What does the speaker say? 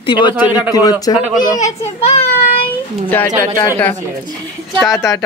বৃষ্টি পড়ছে, বৃষ্টি পড়ছে। ঠিক আছে, by. Tata tata tata.